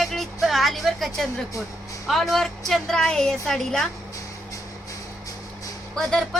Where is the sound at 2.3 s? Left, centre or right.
Centre.